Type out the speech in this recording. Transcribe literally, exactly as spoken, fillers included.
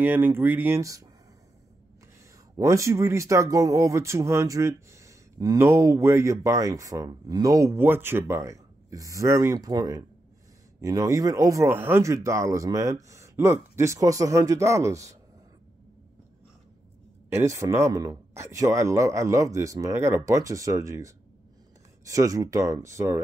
Ingredients. Once you really start going over two hundred, know where you're buying from. Know what you're buying. It's very important. You know, even over a hundred dollars, man. Look, this costs a hundred dollars. And it's phenomenal. Yo, I love, I love this, man. I got a bunch of Sergi's. Serge Lutens, sorry.